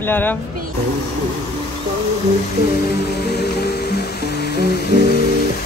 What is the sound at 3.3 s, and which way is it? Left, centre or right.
Music, left.